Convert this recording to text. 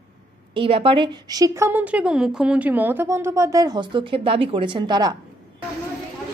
এই ব্যাপারে শিক্ষামন্ত্রী এবং মুখ্যমন্ত্রী মমতা বন্দ্যোপাধ্যায়ের হস্তক্ষেপ দাবি করেছেন তারা।